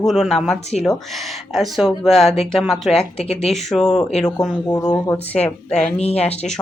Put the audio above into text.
গরুগুলো নামাচ্ছিল। সো দেখলাম মাত্র 1 থেকে 150 এরকম গরু হচ্ছে নিয়ে আসছে।